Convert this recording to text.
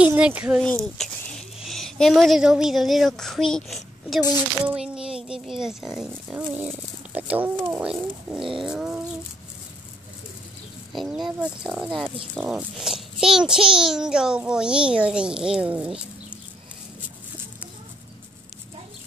In the creek. Remember, there's always a little creek. So when you go in there, it gives you the sign. Oh yeah, but don't go in there. I never saw that before. Things change over years and years.